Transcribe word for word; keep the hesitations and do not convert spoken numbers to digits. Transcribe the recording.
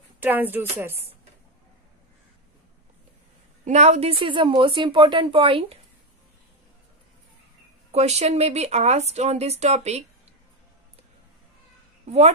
Transducers. Now this is a most important point. Question may be asked on this topic. What